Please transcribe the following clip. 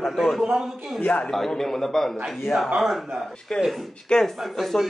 14. Libomambo no 15. Yeah, Aqui mesmo na banda. Aqui na banda. Esquece, esquece. Eu sou.